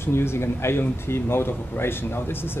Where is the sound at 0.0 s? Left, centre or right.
Left.